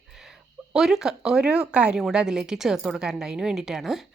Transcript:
ഒരു കാര്യം കൂടെ അതിലേക്ക് ചേർത്ത് കൊടുക്കാനുണ്ട്, അതിന് വേണ്ടിയിട്ടാണ്.